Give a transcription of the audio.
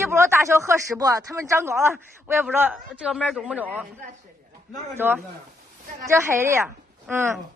也不知道大小合适不？他们长高了，我也不知道这个门中不中。中，这黑的，嗯。